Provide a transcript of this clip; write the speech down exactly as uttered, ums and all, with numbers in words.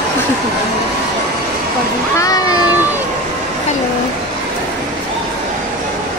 Hi, hello.